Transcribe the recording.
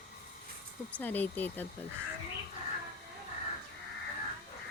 खूप सारे इथे येतात पक्षी.